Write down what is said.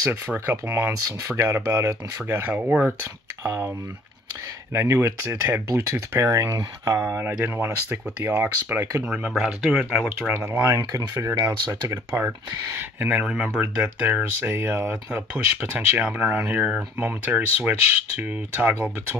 It for a couple months and forgot about it and forgot how it worked. And I knew it had Bluetooth pairing, and I didn't want to stick with the aux, but I couldn't remember how to do it. I looked around online, couldn't figure it out, so I took it apart and then remembered that there's a push potentiometer on here, momentary switch to toggle between.